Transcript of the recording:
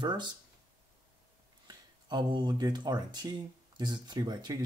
First, I will get R and T. This is 3 by 3.